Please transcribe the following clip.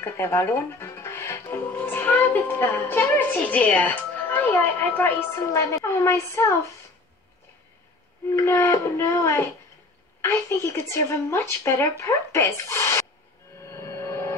Câteva luni. Tabitha. Charity, dear. Hi, I brought you some lemon. Oh, myself. No, I think it could serve a much better purpose.